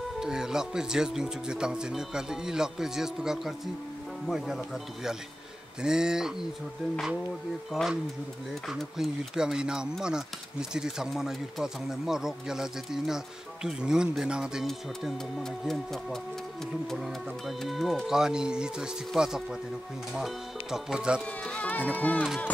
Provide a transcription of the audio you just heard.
ལག་པའི་རྗེས་བིང་བཅུག་ཟེར་བཏང་ཟེར་ནས་གལ་ཏེ་ཨི་ལག་པའི་རྗེས་པོ་ག་དཀར་རྩི་མ་རྒྱལ་ལ་ག་འདུག་ཡ་ལེ། དེ་ནས་ཨི་མཆོད་རྟེན་པོ་དེ་ག་ལིང་ཞུ་རུག་ལེ། དེ་ནས་ཁོང་ཡུལ་པའང་ཡིན་ན་མ་ན་མི་སྟི་རི་ཚང་མ་ན་ཡུལ་པ་ཚང་མས་མ་རོགས་རྒྱལ་ལ་མཛད་དེ་ཡིན་ན་དུས་ཉུང་བའི་ནང་དེ་ནས་མཆོད་རྟེན་པོ་མ་ན་རྒྱན་བཙག་པ་སྐུ་གསུམ་འཁོར་ལོ་ན་དང་ག་ཅིག་ཡོ་ག་ནི་ཨི་ཙ་རྩིག་པ་བཙག་པ་དེ་ནས་ཁོང་མ་དྲག་པོ་མཛད། དེ་ནས་ཁོང་ཡུལ་